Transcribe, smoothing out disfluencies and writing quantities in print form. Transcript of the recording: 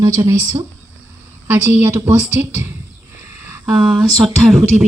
জনাইছোঁ। আজি ইয়াত উপস্থিত শ্ৰদ্ধাৰ সুধী।